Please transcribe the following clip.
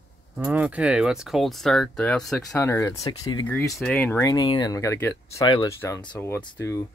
Okay, let's cold start the F600 at 60 degrees today and raining, and we got to get silage done. So let's do